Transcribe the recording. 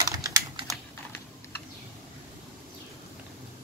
(no speech)